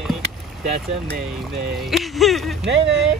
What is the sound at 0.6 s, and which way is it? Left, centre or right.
Speech, right.